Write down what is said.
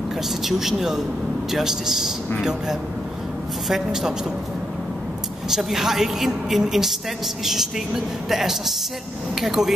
Constitutional justice, we don't have. Forfatningsdomstol. Så vi har ikke en instans i systemet, der af sig selv kan gå ind.